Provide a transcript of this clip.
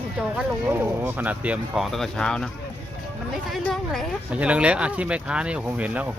โจก็รู้ โอ้ อยู่ โหขนาดเตรียมของตั้งแต่เช้านะ มันไม่ใช่เรื่องเล็ก ไม่ใช่เรื่องเล็กอาชีพแม่ค้านี่ผมเห็นแล้วโอ้โห